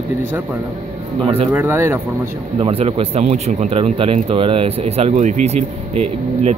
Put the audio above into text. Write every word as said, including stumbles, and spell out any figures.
Utilizar para la, para la verdadera formación. Don Marcelo, cuesta mucho encontrar un talento, ¿verdad? Es, es algo difícil. Eh, le